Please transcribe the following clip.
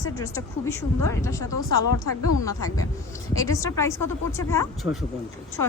ড্রেসটা খুবই সুন্দর, এটার সাথেও সালোয়ার থাকবে, ওড়না থাকবে। এই ড্রেসটার প্রাইস কত পড়ছে ভাইয়া? 650।